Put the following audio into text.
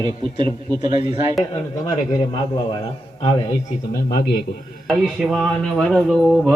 પુત્ર પુત્રાજી થાય અને તમારે ઘરે માગવા વાળા આવે, અહીંથી તમે માગી શકો. આયુષ્યમાન વરદો.